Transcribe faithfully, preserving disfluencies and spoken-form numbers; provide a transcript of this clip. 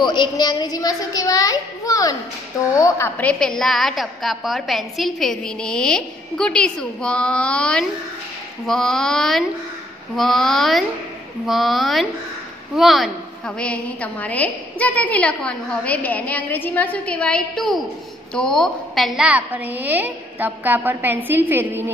એકને અંગ્રેજીમાં શું કહેવાય? વન. તો આપણે પહેલાં આ ટપકા પર પેન્સિલ ફેરવીને ગૂંટીશું. One one one one one. હવે અહીં તમારે જાતેથી લખવાનું. હવે બેને અંગ્રેજીમાં શું કહેવાય? ટુ. તો પહેલાં આપણે ટપકા પર પેન્સિલ ફેરવીને.